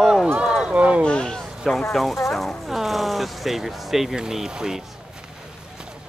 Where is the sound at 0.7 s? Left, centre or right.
Right.